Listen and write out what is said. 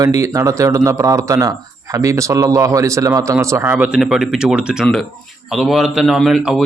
വേണ്ടി നടത്തേണ്ടുന്ന പ്രാർത്ഥന ഹബീബ് സല്ലല്ലാഹു അലൈഹി വസല്ലമ തങ്ങൾ സ്വഹാബത്തിന് പഠിപ്പിച്ചു കൊടുത്തിട്ടുണ്ട്. അതുപോലെ തന്നെ അമൽ.